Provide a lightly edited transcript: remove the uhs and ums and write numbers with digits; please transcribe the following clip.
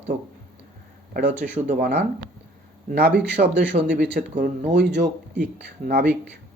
এটা হচ্ছে শুদ্ধ বানান। নাবিক শব্দের সন্ধি বিচ্ছেদ করুন। নৈ যোগ ইক, নাবিক।